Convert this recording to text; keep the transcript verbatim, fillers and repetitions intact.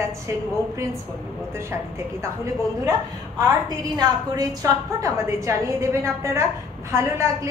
যাচ্ছেন মৌ প্রিন্টস মনের মতো শাড়ি থেকে। তাহলে বন্ধুরা, আর দেরি না করে চটপট আমাদের জানিয়ে দেবেন আপনারা ভালো লাগলে।